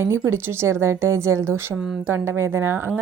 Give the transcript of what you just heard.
പനി പിടിച്ചു ചെറുതായിട്ട്, ജലദോഷം, തൊണ്ടവേദന.